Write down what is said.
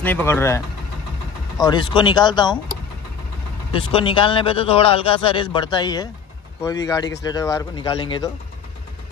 नहीं पकड़ रहा है। और इसको निकालता हूँ तो इसको निकालने पे तो थोड़ा हल्का सा रेस बढ़ता ही है, कोई भी गाड़ी के स्लेटर वायर को निकालेंगे तो।